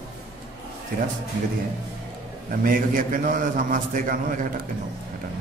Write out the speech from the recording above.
සිරස් මේක 30. දැන් මේක කීයක් වෙනවද? සමස්තයක අනුව එක 60ක් වෙනවා. 60.